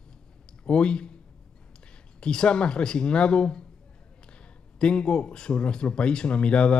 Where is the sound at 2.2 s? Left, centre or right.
Centre.